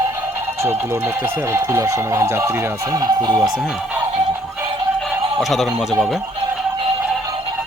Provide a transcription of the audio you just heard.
চোখগুলো নড়তেছে এবং খোলার সময় দেখেন যাত্রীরা আছে, ক্রু আছে। হ্যাঁ, অসাধারণ মজা পাবে।